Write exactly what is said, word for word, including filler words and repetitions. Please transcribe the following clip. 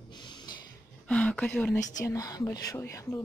А, ковер на стену большой был.